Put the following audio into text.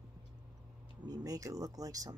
You make it look like something.